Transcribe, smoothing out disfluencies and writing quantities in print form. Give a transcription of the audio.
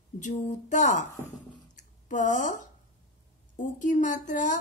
जूता, प उ की मात्रा।